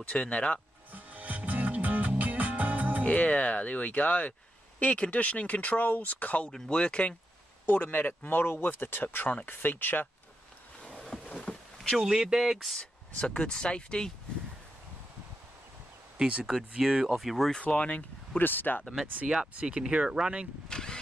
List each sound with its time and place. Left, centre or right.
0.1 s speech: left
0.9 s music: right
3.0 s speech: left
6.5 s speech: centre
7.6 s speech: left
10.8 s a sound: left
12.0 s speech: centre
12.5 s speech: centre
13.1 s speech: left
16.2 s speech: right; by 17.5 s centre
17.6 s speech: left
18.3 s speech: left
19.5 s speech: right
20.6 s vehicle: centre